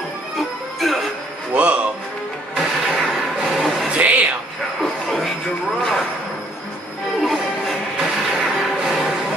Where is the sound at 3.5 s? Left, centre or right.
Centre.